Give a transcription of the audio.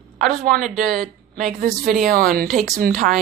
I just wanted to make this video and take some time.